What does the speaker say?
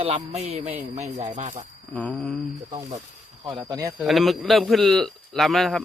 ลำไม่ใหญ่มากละ อ๋อ จะต้องแบบค่อยแล้วตอนนี้คือ อันนี้มันเริ่มขึ้นลำแล้วนะครับ